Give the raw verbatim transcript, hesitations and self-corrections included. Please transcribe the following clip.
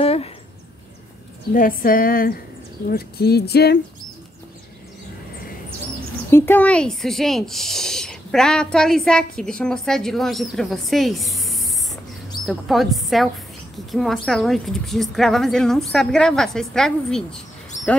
Dessa orquídea. Então é isso, gente. Pra atualizar aqui, deixa eu mostrar de longe pra vocês. Tô com o pau de selfie aqui que mostra longe, pedi pro Gilson gravar, mas ele não sabe gravar, só estraga o vídeo. Então